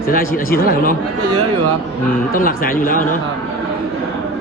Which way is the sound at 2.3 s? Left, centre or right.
Left.